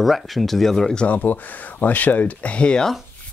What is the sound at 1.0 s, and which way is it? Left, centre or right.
Speech, left.